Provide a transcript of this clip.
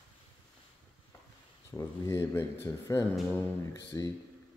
So as we head back to the family room, you can see